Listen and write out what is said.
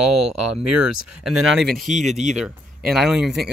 All mirrors, and they're not even heated either. And I don't even think